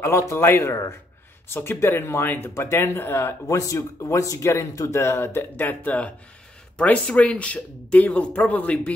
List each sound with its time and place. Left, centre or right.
0.3 s speech: left
3.4 s speech: left; by 8.9 s centre